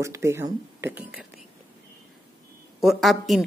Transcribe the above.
पे हम टकिंग कर देंगे। और अब इन।